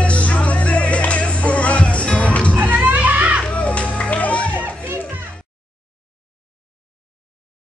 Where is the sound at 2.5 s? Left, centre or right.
Right.